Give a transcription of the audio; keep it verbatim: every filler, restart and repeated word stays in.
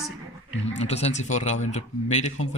Mhm. Und das haben Sie vorher auch in der Medienkonferenz